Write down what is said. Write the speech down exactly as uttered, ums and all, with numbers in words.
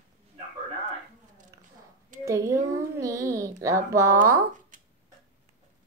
Number nine. Do you need a ball?